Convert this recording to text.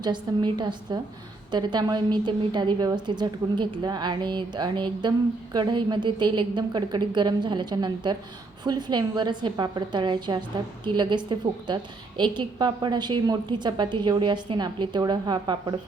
जास्त मीठ असतं, तर त्यामुळे मी ते मीठ आधी व्यवस्थित झटकून घेतलं आणि आणि एकदम कढईमध्ये तेल एकदम कडकडीत गरम झाल्याच्या नंतर फुल फ्लेमवरच हे पापड तळायचे असतात की लगेच ते फुगतात. एक एक पापड अशी मोठी चपाती जेवढी असते ना आपली, तेवढं हा पापड.